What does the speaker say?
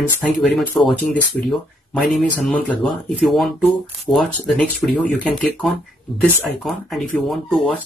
Thank you very much for watching this video. My name is Hanumanth Ladwa. If you want to watch the next video, you can click on this icon, and if you want to watch